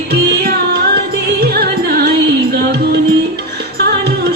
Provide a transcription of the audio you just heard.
কি দিয়া নাই গগনে। আনো।